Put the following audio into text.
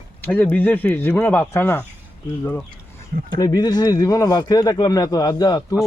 এই যে বিদেশি জীবনে ভাত খায় না, ধরো এই বিদেশি জীবনে ভাত খেয়ে দেখলাম না এত। আচ্ছা তুই।